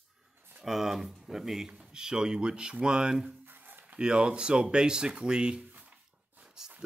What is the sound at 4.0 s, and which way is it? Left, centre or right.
Speech, centre.